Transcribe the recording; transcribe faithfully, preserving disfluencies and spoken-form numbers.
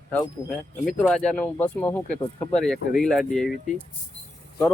ઠાવકું હે મિત્રો? આજે આને હું બસમાં શું કહેતો ખબર, એક રીલ આડી આવી હતી.